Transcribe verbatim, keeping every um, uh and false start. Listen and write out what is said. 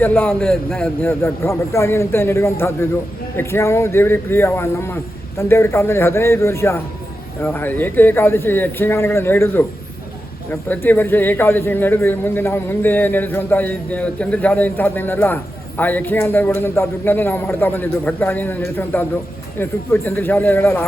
ಎಲ್ಲ ಅಂದರೆ ಭಕ್ತಾದಿಗಳಂತೆ ನಡೆಯುವಂತಹದ್ದು ಇದು. ಯಕ್ಷಗಾನವು ದೇವರಿಗೆ ಪ್ರಿಯ. ನಮ್ಮ ತಂದೆಯವರ ಕಾಲದಲ್ಲಿ ಹದಿನೈದು ವರ್ಷ ಆ, ಏಕೇಕಾದಶಿ ಯಕ್ಷಗಾನಗಳನ್ನು ನಡೆದು, ಪ್ರತಿ ವರ್ಷ ಏಕಾದಶಿ ನಡೆದು, ಮುಂದೆ ನಾವು ಮುಂದೆ ನಡೆಸುವಂಥ ಈ ಚಂದ್ರಶಾಲೆ ಇಂತಹದ್ದನ್ನೆಲ್ಲ ಆ ಯಕ್ಷಗಾನದಲ್ಲಿ ಉಳಿದಂಥ ದುಡ್ಡಿನಲ್ಲೇ ನಾವು ಮಾಡ್ತಾ ಬಂದಿದ್ದು, ಭಕ್ತಾದಿಯಿಂದ ನಡೆಸುವಂಥದ್ದು. ಇನ್ನು ಸುತ್ತಲೂ ಚಂದ್ರಶಾಲೆಗಳೆಲ್ಲ.